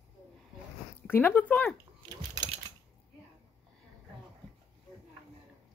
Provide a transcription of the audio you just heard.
Clean up the floor.